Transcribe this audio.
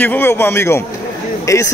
Viu, meu amigão? Esse